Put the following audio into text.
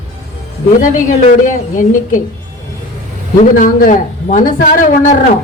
விதவைகளுடைய எண்ணிக்கை இது நாங்க மனசார உணர்றோம்.